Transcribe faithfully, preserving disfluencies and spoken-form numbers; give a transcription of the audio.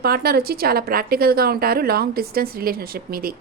Partner వచ్చి చాలా ప్రాక్టికల్గా ఉంటారు. Long distance relationship మీది.